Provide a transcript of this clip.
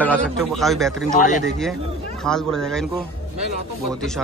लगा सकते हो, काफ़ी बेहतरीन जोड़े ये देखिए, खाल बोला जाएगा इनको, बहुत ही।